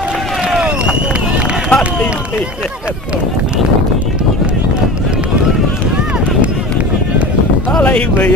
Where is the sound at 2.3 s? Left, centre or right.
Centre.